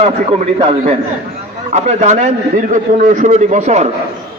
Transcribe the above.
আজকে কমিটিতে আসবেন। আপনারা জানেন দীর্ঘ 15-16টি বছর।